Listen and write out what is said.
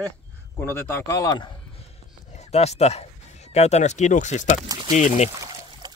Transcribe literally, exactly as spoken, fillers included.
Kun otetaan kalan tästä käytännössä kiduksista kiinni.